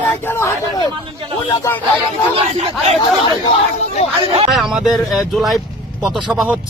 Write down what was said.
আমাদের জুলাই পথসভা হচ্ছে।